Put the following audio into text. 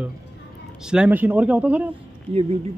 सिलाई मशीन और क्या होता है सर? ये ब्यूटी।